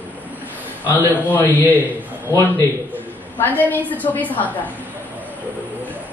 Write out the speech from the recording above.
Only one year, one day. One day means 2 piece Hong.